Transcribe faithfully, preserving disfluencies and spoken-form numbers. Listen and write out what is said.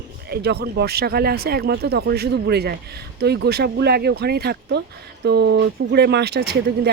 যখন বর্ষাকালে আসে একমাত্র তখনই শুধু বুড়ে যায়। তো ওই গোসাপগুলো আগে ওখানেই থাকতো, তো পুকুরে মাছ টাছ খেত, কিন্তু।